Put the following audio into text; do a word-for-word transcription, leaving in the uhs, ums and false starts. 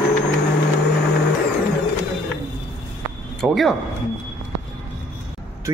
हो गया। तो।